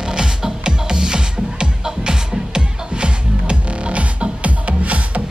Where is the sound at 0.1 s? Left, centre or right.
Centre.